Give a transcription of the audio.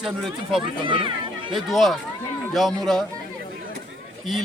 Üretim fabrikaları ve dua, yağmura,